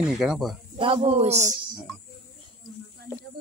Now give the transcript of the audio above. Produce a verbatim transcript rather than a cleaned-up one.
Ini kenapa? Gabus.